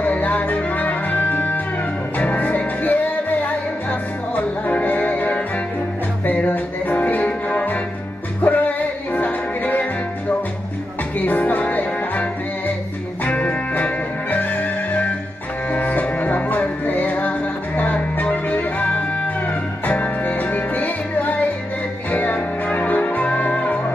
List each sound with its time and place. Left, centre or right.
0.0 s music: left
4.6 s music: left
11.1 s music: left